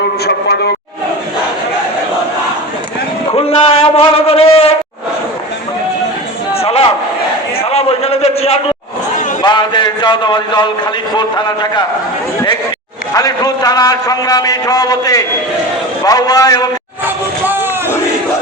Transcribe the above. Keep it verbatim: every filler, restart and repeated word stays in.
সম্পাদক। খুলনা মহানগরে সালাম সালাম, ওইখানে যে চেয়ার। বাংলাদেশ জাতীয়তাবাদী দল খালিশপুর থানা শাখা একটি খালিশপুর থানার সংগ্রামী সভাপতি বাবুয়া এবং।